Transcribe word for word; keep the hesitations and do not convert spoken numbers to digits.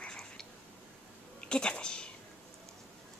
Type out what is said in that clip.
Get the fish.